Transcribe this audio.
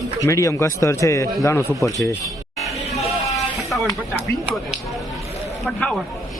Medium કસ્તર છે, દાણો super છે. 57, 50, 75, 58.